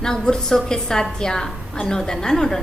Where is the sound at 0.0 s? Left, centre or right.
Centre.